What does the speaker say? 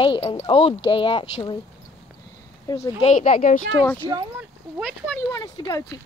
An old gate, actually. There's a gate that goes to our church. Which one do you want us to go to?